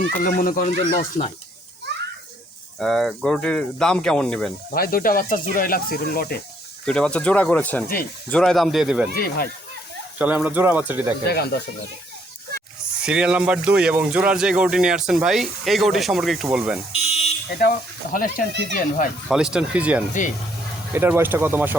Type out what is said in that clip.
করলে মনে করেন যে লস নাই। গরুটির দাম কেমন নেবেন? ভাই, দুইটা বাচ্চা জোড়াই লাগছে লটে। দুইটা বাচ্চা জোড়া করেছেন? জি। জোড়ায় দাম দিয়ে দিবেন? জি ভাই। চলে আমরা জোড়া বাচ্চাটি দেখেন। দেখান দর্শক ভাই। সিরিয়াল নাম্বার 2 এবং জোড়ার যে গরুটি নিয়ে আসছেন ভাই, এই গরুটি সম্পর্কে একটু বলবেন। এটাও হলস্টেইন ফিজিয়ান ভাই। Holstein Friesian. জি। এটার বয়সটা কত মাস?